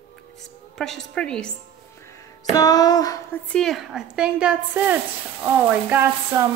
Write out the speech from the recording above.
It's precious pretties. So let's see, I think that's it. Oh, I got some.